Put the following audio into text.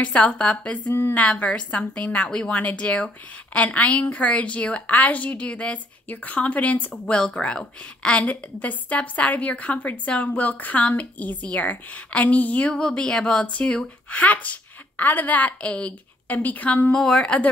Yourself up is never something that we want to do. And I encourage you, as you do this, your confidence will grow and the steps out of your comfort zone will come easier, and you will be able to hatch out of that egg and become more of the